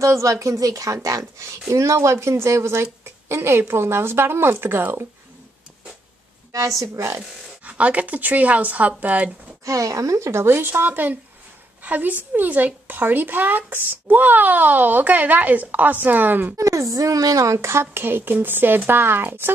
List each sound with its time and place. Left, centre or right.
0.0 s a woman's voice: right
6.8 s speech: right
7.2 s speech: centre
9.7 s a woman's voice: right
16.5 s a woman's voice: right